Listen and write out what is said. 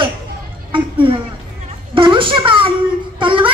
धनुष्यबाण, तलवार.